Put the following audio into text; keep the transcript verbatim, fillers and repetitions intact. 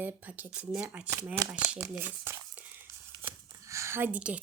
Paketimi açmaya başlayabiliriz. Hadi geç.